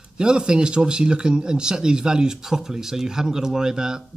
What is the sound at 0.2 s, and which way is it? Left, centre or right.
Speech, centre.